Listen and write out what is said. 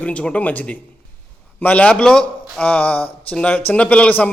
స్వీకరించుకోవటం మంచిది. మా ల్యాబ్లో చిన్న చిన్నపిల్లలకు సంబంధించి.